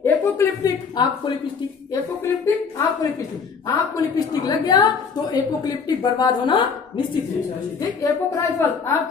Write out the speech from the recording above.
Apocalyptic आपको lipstick, apocalyptic आपको lipstick, आपको लिपस्टिक लग गया तो एपोक्लिप्टिक बर्बाद होना निश्चित है। ठीक, एपोक्राइफल आप।